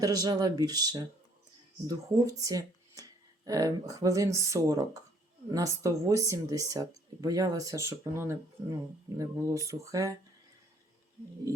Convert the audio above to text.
Держала більше в духовці, хвилин 40 на 180. Боялася, щоб воно не було сухе.